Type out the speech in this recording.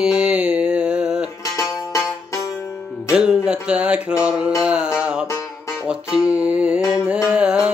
Dilda takrorlab otingni.